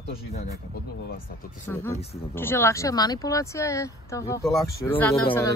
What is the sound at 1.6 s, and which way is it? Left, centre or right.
Speech, centre.